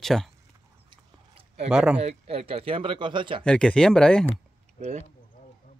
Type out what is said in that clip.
El que siembra cosecha. El que siembra, ¿eh? Sí.